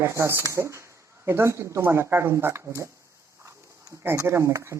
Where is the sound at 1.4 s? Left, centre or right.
Right.